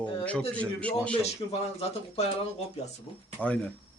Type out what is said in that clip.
Dediğim gibi Çok güzelmiş maşallah. 15 gün falan zaten kupayı alanın kopyası bu. Aynen.